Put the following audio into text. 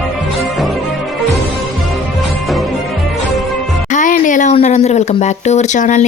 Hi అండి, ఎలా ఉన్నారు అందరూ? Welcome back to our channel.